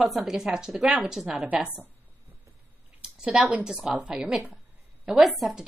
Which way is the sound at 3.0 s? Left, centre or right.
Centre.